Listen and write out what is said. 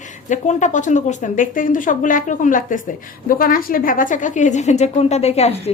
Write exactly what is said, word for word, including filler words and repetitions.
যে কোনটা পছন্দ করছেন। দেখতে কিন্তু সবগুলো একরকম লাগতেছে, দোকান আসলে ভেবাচাকা খেয়ে যাবেন যে কোনটা দেখে আসছে।